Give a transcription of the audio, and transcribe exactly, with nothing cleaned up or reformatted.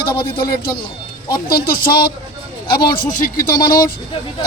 জাতীয়তাবাদী দলের জন্য অত্যন্ত সৎ এবং সুশিক্ষিত মানুষ।